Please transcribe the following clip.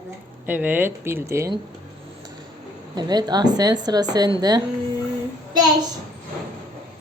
Evet, bildin. Evet, Ahsen sıra sende. 5.